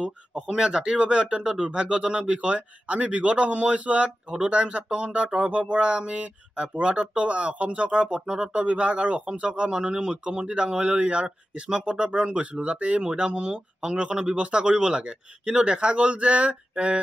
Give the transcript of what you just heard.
অসমীয়া জাতিৰ বাবে অত্যন্ত দুৰ্ভাগ্যজনক বিষয়। আমি বিগত সময়ছোৱাত সদৌ টাইম ছাত্ৰ সন্থাৰ তৰফৰ পৰা আমি পুৰাতত্ত্ব, অসম চৰকাৰৰ প্ৰত্নতত্ত্ব বিভাগ আৰু অসম চৰকাৰৰ মাননীয় মুখ্যমন্ত্ৰী ডাঙৰীয়ালৈ ইয়াৰ স্মাৰক পত্ৰ প্ৰেৰণ কৰিছিলোঁ, যাতে এই মৈদামসমূহ সংৰক্ষণৰ ব্যৱস্থা কৰিব লাগে। কিন্তু দেখা গ'ল যে